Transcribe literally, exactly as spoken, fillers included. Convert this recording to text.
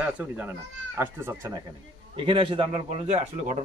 আছে উনি জানে না, আসতে চাচ্ছে না এখানে। এখানে এসে জানার পরে যে আসলে ঘটনা।